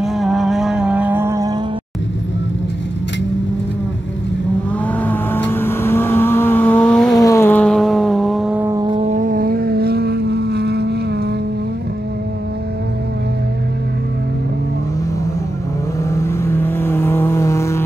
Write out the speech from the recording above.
(no speech)